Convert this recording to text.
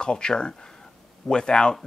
culture without